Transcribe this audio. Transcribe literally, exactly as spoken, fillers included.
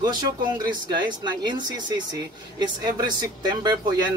Negosyo Congress guys ng N C C C is every September po yan.